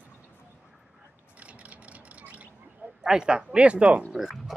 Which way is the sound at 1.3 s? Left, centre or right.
Right.